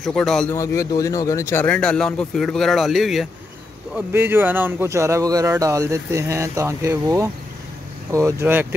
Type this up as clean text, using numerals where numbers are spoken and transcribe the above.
को डाल दूंगा, क्योंकि 2 दिन हो गए उन्हें चारा नहीं डाला, उनको फीड वगैरह डाली हुई है। तो अभी जो है ना उनको चारा वगैरह डाल देते हैं ताकि वो जो है।